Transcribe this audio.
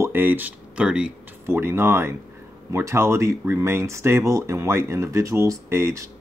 Aged 30 to 49. Mortality remained stable in white individuals aged